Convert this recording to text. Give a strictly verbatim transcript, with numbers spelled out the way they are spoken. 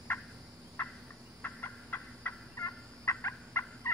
(no speech)